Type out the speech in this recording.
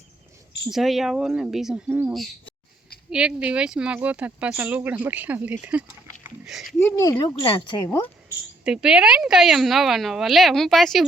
જઈ આવો ને, બીજું શું હોય? એક દિવસમાં ગોથાત પાછા લુગડા બદલાવી લીધા. એની લુગડા છે હો. તે પહેરાય ને કાયમ નવા નવા. લે, હું પાછી.